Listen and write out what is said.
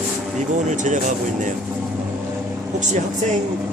리본을 제작하고 있네요. 혹시 학생